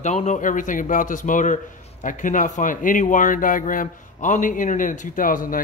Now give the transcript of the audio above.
Don't know everything about this motor. I could not find any wiring diagram on the internet in 2019.